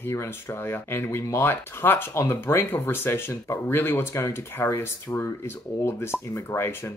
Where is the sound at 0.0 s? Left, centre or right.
Left.